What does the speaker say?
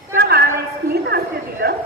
त्या बाळाला एक स्मित हास्य दिलं.